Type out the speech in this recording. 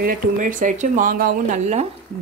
இல்லை 2 மினிட்ஸ் ஆகிடுச்சு. மாங்காவும் நல்லா